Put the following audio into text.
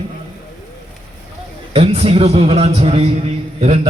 MC group Valanchery.